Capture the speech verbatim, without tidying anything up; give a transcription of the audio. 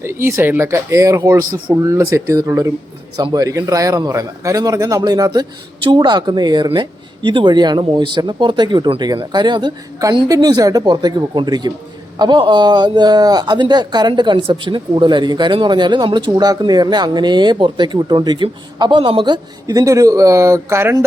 ഈ സൈഡിലൊക്കെ air holes full set ചെയ്തിട്ടുള്ളൊരു സംഭവമായിരിക്കും dryer എന്ന് പറയുന്നത്. കാര്യം എന്ന് പറഞ്ഞാൽ നമ്മളിതിനകത്ത് ചൂടാക്കുന്ന എയറിനെ ഇതുവഴിയാണ് മോയ്സ്ചറിനെ പുറത്തേക്ക് വിട്ടുകൊണ്ടിരിക്കുന്നത്. കാര്യം അത് കണ്ടിന്യൂസ് ആയിട്ട് പുറത്തേക്ക് പോയിക്കൊണ്ടിരിക്കും. അപ്പോൾ അതിന്റെ കറണ്ട് കൺസപ്ഷന് കൂടുതലായിരിക്കും. കാര്യം എന്ന് പറഞ്ഞാൽ നമ്മൾ ചൂടാക്കുന്ന എയറിനെ അങ്ങനെ പുറത്തേക്ക് വിട്ടുകൊണ്ടിരിക്കും. അപ്പോൾ നമുക്ക് ഇതിന്റെ ഒരു കറണ്ട്.